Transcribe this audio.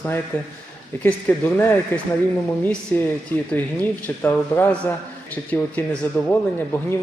Знаєте, якесь таке дурне, якесь на рівному місці, той гнів, чи та образа, чи ті незадоволення, бо гнів.